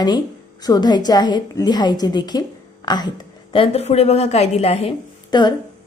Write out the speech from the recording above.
आणि शोधायचे आहेत, लिहायचे देखील आहेत. त्यानंतर पुढे बघा काय दिलं आहे तर.